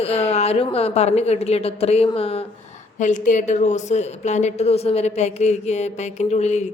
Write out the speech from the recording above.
ആരും പറഞ്ഞു കേട്ടിട്ടില്ല കേട്ടോ, ഇത്രയും ഹെൽത്തി ആയിട്ട് റോസ് പ്ലാന്റ് 8 ദിവസം വരെ പാക്കിന്റെ ഉള്ളിൽ.